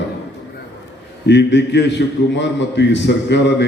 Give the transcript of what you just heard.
ಈ ಡಿ.ಕೆ. ಶಿವಕುಮಾರ್ ಮತ್ತು ಈ ಸರ್ಕಾರ.